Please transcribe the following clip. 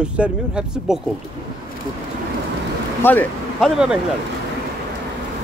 Göstermiyor, hepsi bok oldu diyor. Hadi, hadi bebeklerim.